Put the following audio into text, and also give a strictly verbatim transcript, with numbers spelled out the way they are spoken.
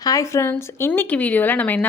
hi friends, இன்றைக்கி வீடியோவில் நம்ம என்ன